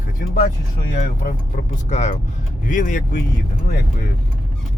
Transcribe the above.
Він бачить, що я його пропускаю. Він якби їде. Ну, якби.